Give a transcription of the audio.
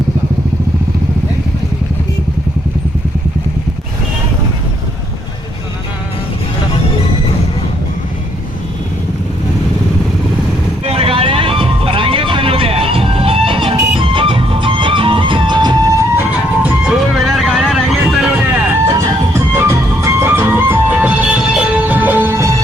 गाड्या रांगेत चालू द्या. टू व्हीलर गाड्या रांगेत चालू द्या.